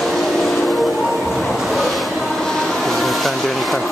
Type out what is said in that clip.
He's going to try and do any kind.